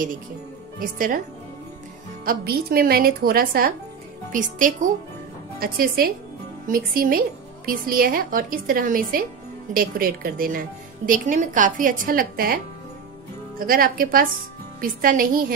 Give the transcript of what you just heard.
ये देखिए इस तरह। अब बीच में मैंने थोड़ा सा पिस्ते को अच्छे से मिक्सी में पीस लिया है और इस तरह हमें इसे डेकोरेट कर देना है। देखने में काफी अच्छा लगता है। अगर आपके पास पिस्ता नहीं है।